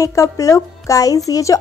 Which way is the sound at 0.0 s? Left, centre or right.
Left.